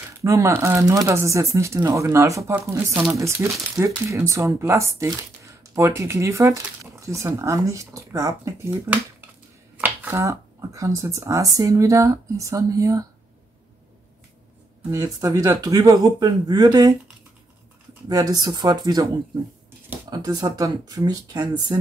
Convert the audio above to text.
Nur, dass es jetzt nicht in der Originalverpackung ist, sondern es wird wirklich in so einen Plastikbeutel geliefert. Die sind auch nicht, überhaupt nicht klebrig. Da, man kann es jetzt auch sehen wieder. Die sind hier. Wenn ich jetzt da wieder drüber ruppeln würde, wäre das sofort wieder unten. Und das hat dann für mich keinen Sinn.